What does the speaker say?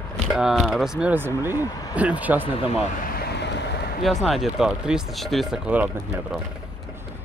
Размер земли в частных домах, я знаю, где-то 300-400 квадратных метров.